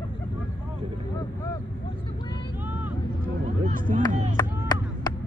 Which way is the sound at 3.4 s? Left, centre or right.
Right.